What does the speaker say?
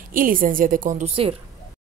Y licencias de conducir.